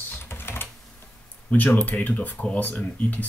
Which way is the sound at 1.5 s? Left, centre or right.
Left.